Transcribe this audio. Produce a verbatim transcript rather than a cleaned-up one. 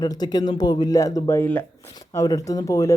അടുത്തേക്കൊന്നും പോവില്ല, ദുബായിൽ അവരുടെ അടുത്തൊന്നും പോവില്ല.